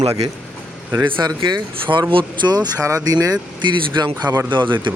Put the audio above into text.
লাগে। রেসারকে সর্বোচ্চ সারাদিনে 30 গ্রাম খাবার দেওয়া যেতে।